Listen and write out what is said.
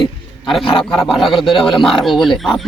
আরে খারাপ খারাপ ভাষা করে ধরে বলে মারবো বলে।